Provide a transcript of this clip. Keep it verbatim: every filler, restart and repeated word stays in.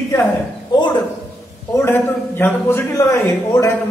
क्या है? Odd. Odd है तो यहां पे पॉजिटिव लगाएंगे, ओड है तो।